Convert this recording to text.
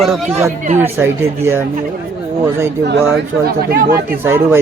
আরো কি জাত ভিড় সাইডে দিয়া, আমি ও সাইডে ওয়াল সোয়াল তো ভর্তি সাইডে।